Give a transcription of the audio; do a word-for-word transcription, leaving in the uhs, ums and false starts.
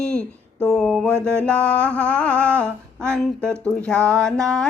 तो वदला हा अंत तुझ्या.